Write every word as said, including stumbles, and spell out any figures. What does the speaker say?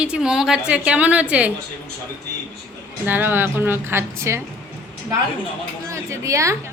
মোমো খাচ্ছে, কেমন হচ্ছে? দাঁড়াও, এখনো খাচ্ছে। কেমন হচ্ছে দিয়া?